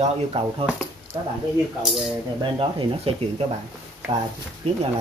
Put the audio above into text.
Do yêu cầu thôi, các bạn cứ yêu cầu về bên đó thì nó sẽ chuyển cho bạn. Và trước là.